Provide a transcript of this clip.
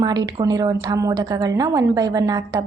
ಮಾಡಿಟ್ಕೊಂಡಿರುವಂಥ ಮೋದಕಗಳನ್ನ one by one ಹಾಕ್ತಾ.